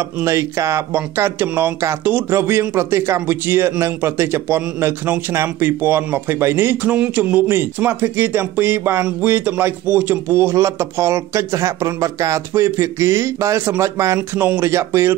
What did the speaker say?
នៃការបង្កើតចំណងការទូតរវាងប្រទេសកម្ពុជានិងប្រទេសជប៉ុននៅក្នុងឆ្នាំ2023នេះ។ ក្នុងជំនួបនេះ សមាភាគីទាំងពីរបានវាយតម្លៃខ្ពស់ចំពោះលទ្ធផលកិច្ចសហប្រតិបត្តិការទ្វេភាគីដែលសម្រេចបានក្នុងរយៈពេល